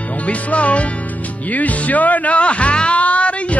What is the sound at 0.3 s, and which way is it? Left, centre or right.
Music, left.